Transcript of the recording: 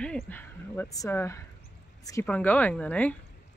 All right, let's keep on going then, eh?